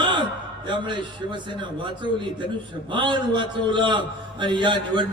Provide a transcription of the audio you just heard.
त्यामुळे शिवसेना वाचवली, धनुष्यबाण वाचवला आणि या निवडणूक.